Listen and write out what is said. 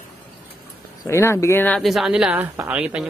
So ayun na, bigay na natin sa kanila ha. Pakikita nyo.